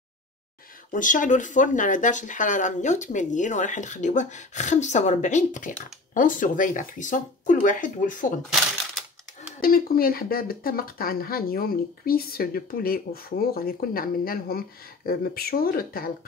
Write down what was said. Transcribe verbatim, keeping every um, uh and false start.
ونشعلوا الفرن على درجه الحرارة مية وثمانين وراح نخليوه خمسة وأربعين دقيقة. On surveille la cuisson، كل واحد والفرن تاعو. قدامكم يا الحباب الطبق تاع نهار اليوم، les cuisses de poulet au four اللي كنا عملنا لهم مبشور تاع.